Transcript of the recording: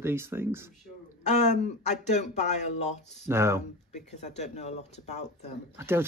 These things? I don't buy a lot. No. Because I don't know a lot about them. I don't.